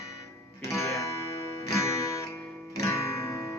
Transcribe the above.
เปลี่ยน หนึ่ง หนึ่ง